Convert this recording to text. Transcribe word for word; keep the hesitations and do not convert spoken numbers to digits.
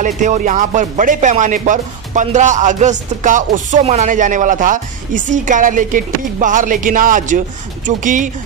थे और यहाँ पर बड़े पैमाने पर पंद्रह अगस्त का उत्सव मनाने जाने वाला था इसी कार्यालय के ठीक बाहर। लेकिन आज चूंकि।